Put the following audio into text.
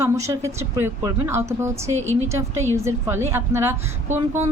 সমস্যার ক্ষেত্রে প্রয়োগ করবেন, অথবা হচ্ছে ইমিটাফটা ইউজের ফলে আপনারা কোন কোন